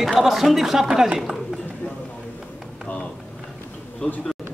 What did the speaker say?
अब सन्दीप सापकोटाजी। चलचित्र।